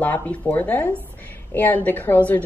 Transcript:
Lot before this, and the curls are